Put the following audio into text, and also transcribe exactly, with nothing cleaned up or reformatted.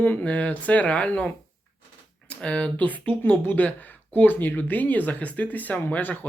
Е, Це реально е, доступно буде кожній людині захиститися в межах.